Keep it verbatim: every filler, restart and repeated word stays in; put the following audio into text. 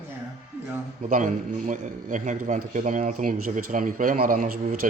Nie, ja. Bo Damian, no, jak nagrywałem takiego Damiana, to mówił, że wieczorami chleją, a rano, żeby wyczeźwić.